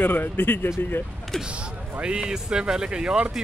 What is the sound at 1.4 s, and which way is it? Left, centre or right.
Speech, right.